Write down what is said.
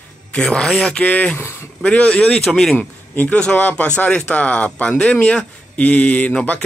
Que vaya que... Pero yo he dicho, miren, incluso va a pasar esta pandemia y nos va a